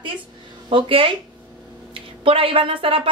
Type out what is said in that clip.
Ok. Por ahí van a estar apareciendo.